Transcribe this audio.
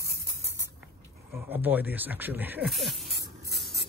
Avoid this actually.